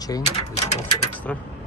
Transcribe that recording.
Chain is also extra.